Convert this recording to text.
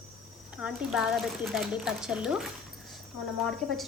Aunty బాగా పెట్టిద్దండి పచ్చళ్ళు. మొన్న మామిడికాయ పచ్చడి.